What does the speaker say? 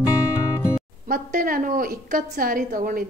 ಮತ್ತು ನಾನು ಇಕ್ಕತ್ ಸ್ಯಾರಿ ತೊಗೊಂಡಿದ್ದೆ.